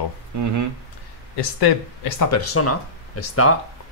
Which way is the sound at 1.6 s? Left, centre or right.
Left.